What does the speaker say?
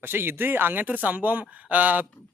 പക്ഷെ ഇത് അങ്ങനത്തെ ഒരു സംഭവം.